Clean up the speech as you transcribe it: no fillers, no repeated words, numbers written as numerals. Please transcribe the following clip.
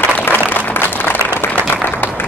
(no speech)